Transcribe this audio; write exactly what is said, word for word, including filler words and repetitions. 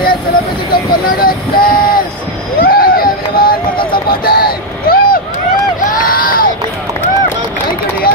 Celebrity of Palnadu Express. Thank you everyone for the supporting. Thank you.